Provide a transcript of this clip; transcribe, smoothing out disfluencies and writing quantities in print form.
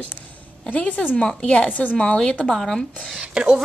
I think it says, yeah, it says Molly at the bottom. And over